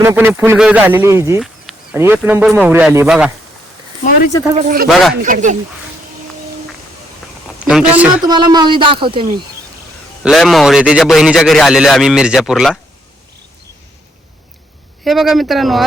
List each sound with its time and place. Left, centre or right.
0.0 s speech: centre
4.5 s speech: right
7.6 s a man's voice: centre
10.2 s speech: centre
15.0 s speech: centre